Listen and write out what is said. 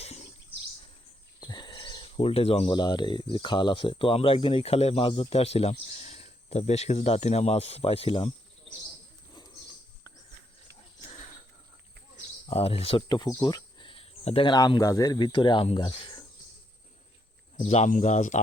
ফুলটে জঙ্গল আর এই যে খাল আছে। তো আমরা একদিন এই খালে মাছ ধরতে আসছিলাম, তা বেশ কিছু দাঁতিনা মাছ পাইছিলাম। আর এই ছোট্ট পুকুর, আর দেখেন আম গাছের ভিতরে আম গাছ, জাম গাছ।